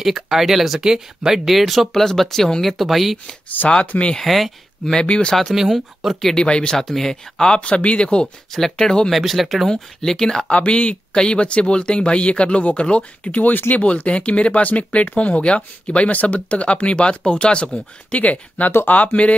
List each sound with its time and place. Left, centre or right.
0.0 s speech: centre
3.6 s speech: left
4.2 s speech: centre
5.0 s speech: left
5.3 s speech: centre
6.3 s speech: centre
6.8 s speech: centre
8.5 s speech: centre
9.1 s speech: centre
10.7 s speech: left
13.8 s speech: left
18.9 s speech: left